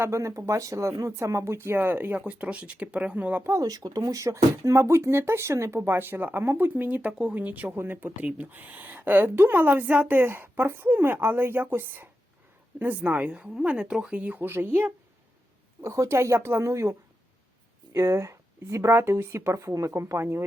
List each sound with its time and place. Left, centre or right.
0.0 s a woman's voice: right; by 3.4 s centre
3.6 s a woman's voice: right
17.9 s speech: right